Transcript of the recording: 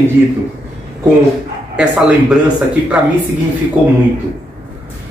Com essa lembrança que para mim significou muito.